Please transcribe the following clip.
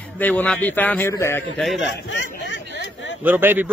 They will not be found here today, I can tell you that. Little baby.